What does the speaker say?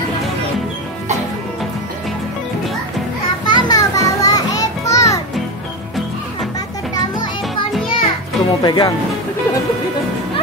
Papa mau bawa Epon. Papa ketemu Eponnya. Itu mau pegang.